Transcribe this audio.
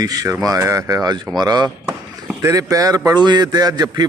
शर्मा आया है आज हमारा। तेरे पैर पड़ू, ये तेरा जफ्फी।